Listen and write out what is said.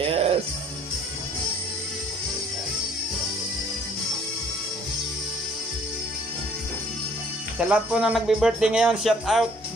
Yes. Sa lahat po na nagbe-birthday ngayon, shout out.